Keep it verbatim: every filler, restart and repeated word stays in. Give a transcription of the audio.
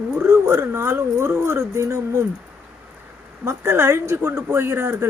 ஒரு ஒரு நாளும் ஒரு ஒரு தினமும் மக்கள் அழிஞ்சு கொண்டு போகிறார்கள்.